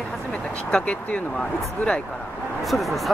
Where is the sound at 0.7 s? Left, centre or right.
Centre.